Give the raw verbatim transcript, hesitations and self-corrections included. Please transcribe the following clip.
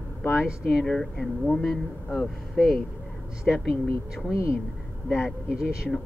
Bystander and woman of faith, stepping between that addition.